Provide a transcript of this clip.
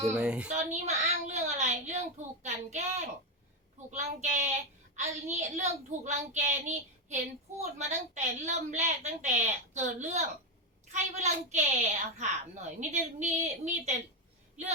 ใช่ไหม ตอนนี้มาอ้างเรื่องอะไร เรื่องถูกกลั่นแกล้ง ถูกรังแก อันนี้เรื่องถูกรังแกนี่เห็นพูดมาตั้งแต่เริ่มแรกตั้งแต่เกิดเรื่อง ใครไปรังแกเอาถามหน่อย มีแต่